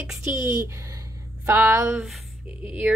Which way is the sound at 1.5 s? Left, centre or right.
Right.